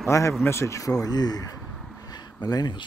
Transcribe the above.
I have a message for you millennials.